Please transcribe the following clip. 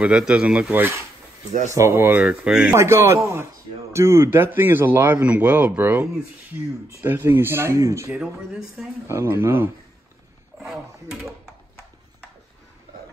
But that doesn't look like saltwater aquarium. Oh my God. Dude, that thing is alive and well, bro. That thing is huge. That thing is huge. Can I even get over this thing? I don't know. Oh, here we go.